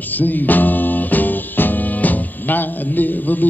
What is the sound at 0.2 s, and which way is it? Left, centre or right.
Music, left.